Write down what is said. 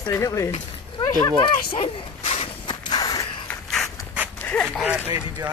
Did what?